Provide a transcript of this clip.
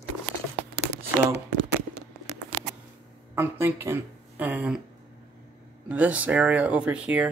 So I'm thinking in this area over here.